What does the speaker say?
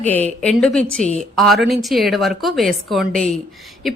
అలాగే ఎండుమిర్చి 6 నుంచి 7 వరకు వేసుకోండి.